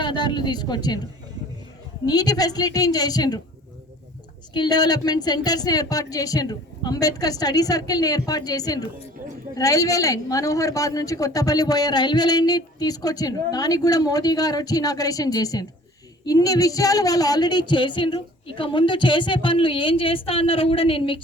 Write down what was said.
ఆధార్లు తీసుకొచ్చిండ్రు, నీటి ఫెసిలిటీని చేసిండ్రు, స్కిల్ డెవలప్మెంట్ సెంటర్స్ని ఏర్పాటు చేసిండ్రు, అంబేద్కర్ స్టడీ సర్కిల్ని ఏర్పాటు చేసిండ్రు, రైల్వే లైన్ మనోహరాబాద్ నుంచి కొత్తపల్లి పోయే రైల్వే లైన్ని తీసుకొచ్చిండ్రు, దానికి కూడా మోదీ గారు వచ్చి ఇనాగ్రేషన్ చేసిండ్రు. ఇన్ని విషయాలు వాళ్ళు ఆల్రెడీ చేసిండ్రు. ఇక ముందు చేసే పనులు ఏం చేస్తా అన్నారో కూడా నేను మీకు.